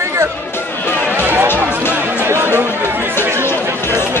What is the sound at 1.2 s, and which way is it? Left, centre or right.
Music, right.